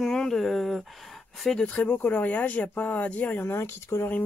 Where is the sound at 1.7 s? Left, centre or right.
Left.